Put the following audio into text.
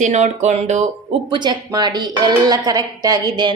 ನೋಡಿಕೊಂಡು ಉಪ್ಪು ಚೆಕ್ ಮಾಡಿ ಎಲ್ಲ ಕರೆಕ್ಟ್ ಆಗಿದೆ.